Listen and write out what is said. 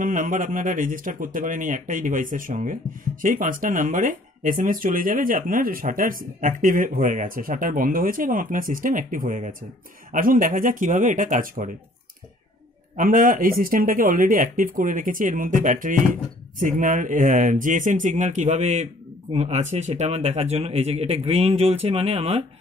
Number আপনারা register করতে পারেন এই একটাই ডিভাইসের সঙ্গে। সেই 5টা নাম্বারে SMS চলে যাবে যে আপনার শাটার অ্যাক্টিভ হয়ে গেছে, শাটার বন্ধ হয়েছে এবং আপনার সিস্টেম অ্যাক্টিভ হয়ে গেছে। আসুন দেখা যাক কিভাবে এটা কাজ করে। আমরা এই সিস্টেমটাকে অলরেডি অ্যাক্টিভ করে রেখেছি। এর মধ্যে battery signal, GSM signal কিভাবে আছে সেটা আমার দেখার জন্য, এই যে এটা গ্রিন জ্বলছে মানে আমার